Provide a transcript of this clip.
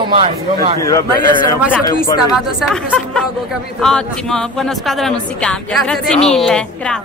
Mai, mai. Quindi, vabbè, Ma io sono masochista, vado sempre sul luogo, capito? Ottimo, buona squadra non si cambia. Grazie mille. Grazie.